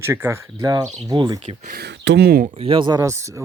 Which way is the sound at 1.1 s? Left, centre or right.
Right.